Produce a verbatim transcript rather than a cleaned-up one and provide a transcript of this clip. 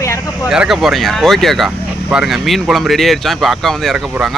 இறக்க போறீங்க. ஓகே அக்கா. பாருங்க, மீன் குழம்பு ரெடி ஆயிடுச்சான். இப்போ அக்கா வந்து இறக்க போறாங்க.